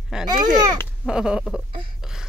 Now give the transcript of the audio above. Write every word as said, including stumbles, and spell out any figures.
হ্যাঁ, দিবে।